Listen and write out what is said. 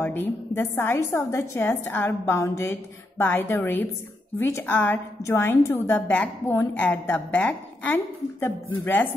The sides of the chest are bounded by the ribs, which are joined to the backbone at the back, and the breast.